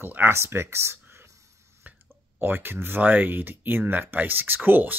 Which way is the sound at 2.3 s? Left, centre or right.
Right.